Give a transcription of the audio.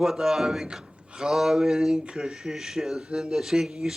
Rıfat abi kahvenin köşesinde 8.